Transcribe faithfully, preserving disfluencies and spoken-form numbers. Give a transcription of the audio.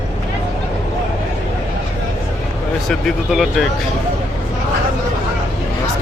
হচ্ছে দ্বিতীয়তলার ডেক।